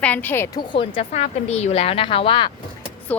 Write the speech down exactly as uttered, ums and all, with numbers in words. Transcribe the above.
ฟนเพจทุกคนจะทราบกันดีอยู่แล้วนะคะว่า